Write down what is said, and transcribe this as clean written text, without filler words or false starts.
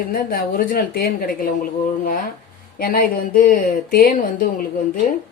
இந்த ஒரிஜினல் தேன் கிடைக்கல உங்களுக்கு ஒழுங்காக. ஏன்னா இது வந்து தேன் வந்து உங்களுக்கு வந்து.